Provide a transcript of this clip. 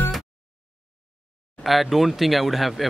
I don't think I would have